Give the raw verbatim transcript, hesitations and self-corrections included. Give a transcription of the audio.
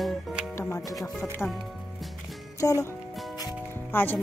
टमाटर का फतंग। चलो आज हम।